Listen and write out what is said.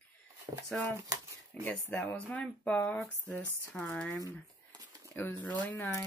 So, I guess that was my box this time. It was really nice.